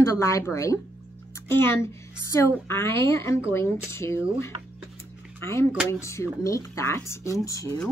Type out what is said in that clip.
The library. And so I am going to make that into